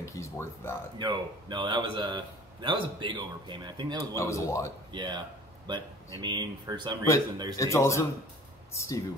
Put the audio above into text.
He's worth that. No, that was a big overpayment. I think that was one. That was a lot. Yeah, but I mean, for some reason, there's it's also Stevie.